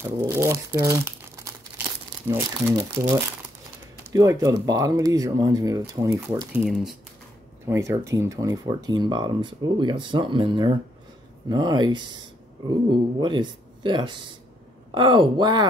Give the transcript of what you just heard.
Got a little lost there. No train of thought. I do like though the bottom of these. It reminds me of the 2014s, 2013, 2014 bottoms. Oh, we got something in there. Nice. Ooh, what is this? Oh, wow.